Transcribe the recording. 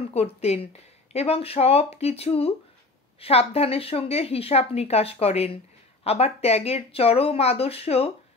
করতেন এবং সব কিছু সাবধানের সঙ্গে হিসাব নিকাশ করেন। আবার ত্যাগের চরম আদর্শ।